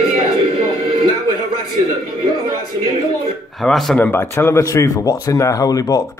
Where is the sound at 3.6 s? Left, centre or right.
Centre.